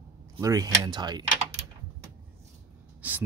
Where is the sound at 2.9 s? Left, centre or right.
Centre.